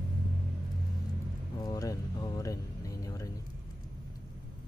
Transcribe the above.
Oren, oren. Nah, ini oren nih.